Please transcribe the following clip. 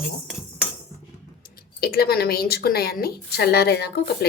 ఇట్లా మనం వేయించుకున్నవన్నీ చల్లారేదాకా ఒక ప్లేట్.